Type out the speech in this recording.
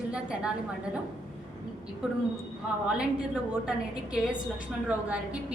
జిల్లా తెనాలి మండలం. ఇప్పుడు మా వాలంటీర్ల ఓటు అనేది కేఎస్ లక్ష్మణరావు గారికి,